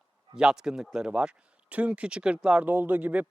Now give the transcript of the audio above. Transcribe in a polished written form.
yatkınlıkları var. Tüm küçük ırklarda olduğu gibi.